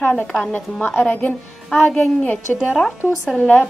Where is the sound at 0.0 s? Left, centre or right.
Left.